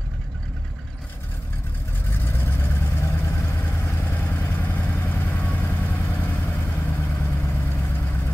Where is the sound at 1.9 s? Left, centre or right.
Left.